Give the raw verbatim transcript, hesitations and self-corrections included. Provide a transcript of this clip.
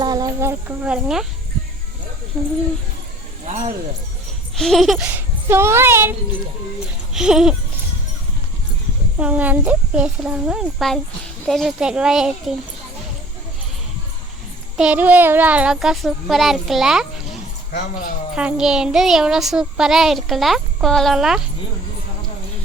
அழகாக இருக்கு பாருங்க. சும்மா அவங்க வந்து பேசுகிறாங்க பாருங்க. தெரு தெருவாக ஏற்றி தெருவு எவ்வளோ அழகாக சூப்பராக இருக்குல்ல. அங்கேருந்து எவ்வளோ சூப்பராக இருக்குல்ல கோலம்லாம்.